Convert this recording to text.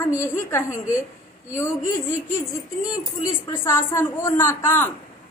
हम यही कहेंगे, योगी जी की जितनी पुलिस प्रशासन वो नाकाम।